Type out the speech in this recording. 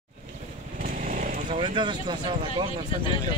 Els haurem de desplaçar, d'acord? M'estan dient que.